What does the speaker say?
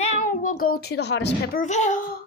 Now we'll go to the hottest pepper of all.